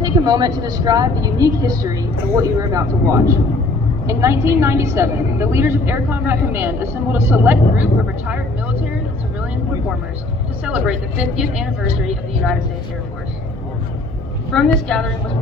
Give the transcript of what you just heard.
Take a moment to describe the unique history of what you are about to watch. In 1997, the leaders of Air Combat Command assembled a select group of retired military and civilian performers to celebrate the 50th anniversary of the United States Air Force. From this gathering was